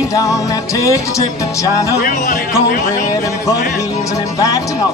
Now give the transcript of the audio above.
Down and take a trip to China, cornbread and butter beans, and then back to North.